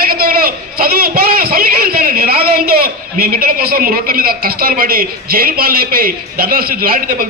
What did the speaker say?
నాయకత్వంలో చదువు పోరాటం సమీకరించండి నినాదంతో మీ బిడ్డల కోసం రోడ్ల మీద కష్టాలు పడి జైలు పాలైపోయి ధర్నా లాంటి దెబ్బలు.